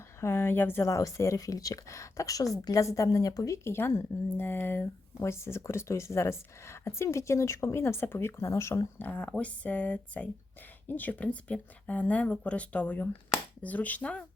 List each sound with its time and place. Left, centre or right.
0.2 s speech: left
0.9 s a woman's voice: left
9.0 s speech: left